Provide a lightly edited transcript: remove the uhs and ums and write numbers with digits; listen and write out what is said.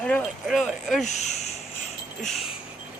Aduh, aduh, uish, uish.